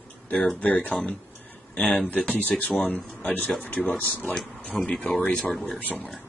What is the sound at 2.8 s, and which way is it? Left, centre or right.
Speech, centre.